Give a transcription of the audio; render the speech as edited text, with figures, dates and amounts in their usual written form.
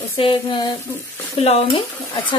उससे पुलाव में अच्छा।